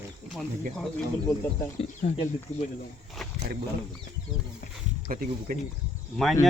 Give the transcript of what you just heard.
અરે બોલો. કતી ગુબુ કરી. માન્ય.